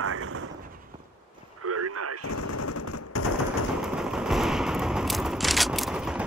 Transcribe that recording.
Very nice.